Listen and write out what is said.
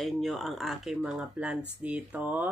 Inyo ang aking mga plants dito.